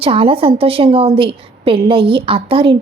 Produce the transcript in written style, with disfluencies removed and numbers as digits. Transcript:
చాలా సంతోషంగా ఉంది. పెళ్ళయి అత్తారింటి.